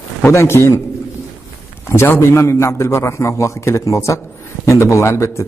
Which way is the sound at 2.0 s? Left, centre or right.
Left.